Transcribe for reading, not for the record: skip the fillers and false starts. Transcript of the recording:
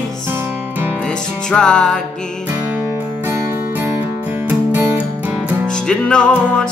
Then she'd try again. She didn't know what